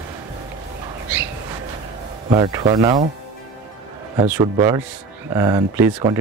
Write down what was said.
But for now, I'll shoot birds, and please continue.